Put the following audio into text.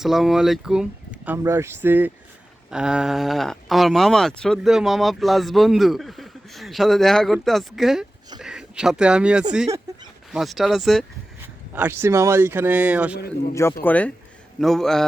আসসালামু আলাইকুম। আমরা আসছি আমার মামা, শ্রদ্ধেয় মামা প্লাস বন্ধু সাথে দেখা করতে আজকে। সাথে আমি আছি, মাস্টার আছে। আসছি, মামা এখানে জব করে।